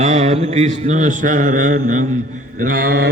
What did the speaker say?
Ram Krishna শরণম Ram.